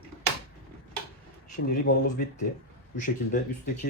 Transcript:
Şimdi ribonumuz bitti. Bu şekilde üstteki